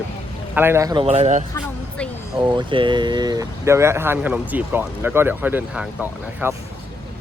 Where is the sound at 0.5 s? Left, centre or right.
Centre.